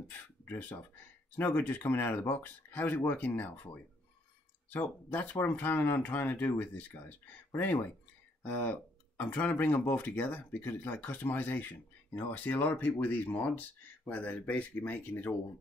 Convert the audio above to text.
Drifts off. It's no good just coming out of the box. How's it working now for you? So that's what I'm planning on trying to do with this, guys. But anyway, I'm trying to bring them both together because it's like customization. You know, I see a lot of people with these mods where they're basically making it all.